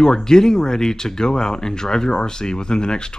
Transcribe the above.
You are getting ready to go out and drive your RC within the next